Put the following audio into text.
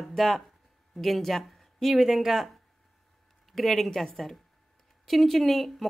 అద్ద గింజ ఈ విధంగా గ్రేడింగ్ చేస్తారు. చిన్ని చిన్ని.